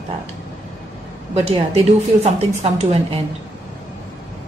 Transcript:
That. But yeah, they do feel something's come to an end.